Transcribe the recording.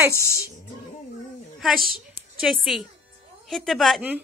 Hush. Hush. JC, hit the button.